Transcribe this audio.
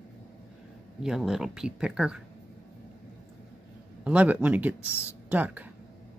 You little pea picker. I love it when it gets stuck.